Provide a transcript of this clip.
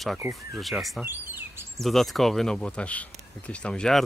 Krzaków, rzecz jasna. Dodatkowy, no bo też jakieś tam ziarno.